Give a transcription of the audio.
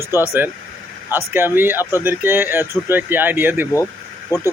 সুস্থ আছেন। আজকে আমি আপনাদেরকে ছোট্ট একটি আইডিয়া দেব।